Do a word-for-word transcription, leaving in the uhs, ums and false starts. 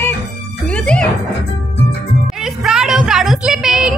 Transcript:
Music. Here is Prado, Prado sleeping.